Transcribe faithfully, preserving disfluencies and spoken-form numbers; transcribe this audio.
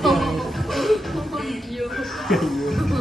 അയ്യോ.